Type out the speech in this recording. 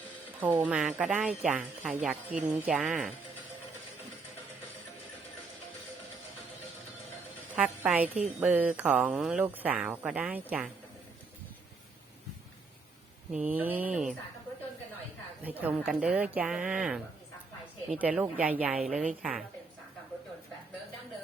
โทรมาก็ได้จ้ะ ถ้าอยากกินจ้า ทักไปที่เบอร์ของลูกสาวก็ได้จ้ะ นี่ มาชมกันเด้อจ้า มีแต่ลูกใหญ่ๆเลยค่ะ เป็นอุตสาหกรรมรถยนต์แบบเดิมดั้งเดิม